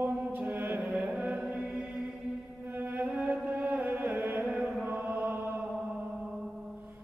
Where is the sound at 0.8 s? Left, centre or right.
Centre.